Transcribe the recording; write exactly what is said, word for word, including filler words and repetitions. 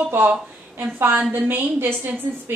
Football and find the mean distance and speed.